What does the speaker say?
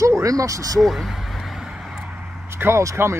Saw him, must have saw him. His car's coming.